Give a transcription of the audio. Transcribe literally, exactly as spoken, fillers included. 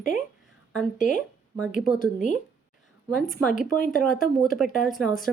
అంతే, మగ్గిపోతుంది. వన్స్ మగ్గిపోయిన తర్వాత మూత పెట్టాల్సిన అవసరం.